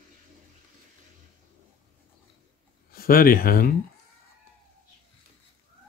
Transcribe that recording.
فرحا.